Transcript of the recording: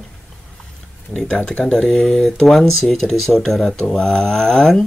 Ini kita artikan dari tuan sih, jadi saudara tuan.